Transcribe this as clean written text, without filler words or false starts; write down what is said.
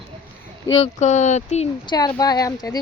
एक तीन चार बाया आमच्या.